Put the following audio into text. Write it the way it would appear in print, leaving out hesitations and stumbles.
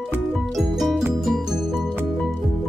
(no speech)